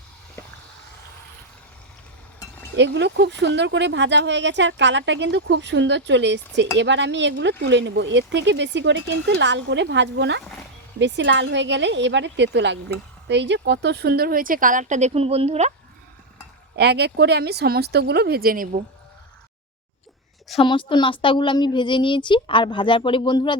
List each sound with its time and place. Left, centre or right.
0.4 s a sound: centre
2.7 s speech: right
16.7 s speech: right
20.6 s a woman's voice: centre